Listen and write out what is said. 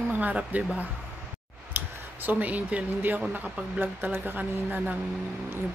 Mangarap, 'di ba? So, may angel, hindi ako nakapag-vlog talaga kanina ng yung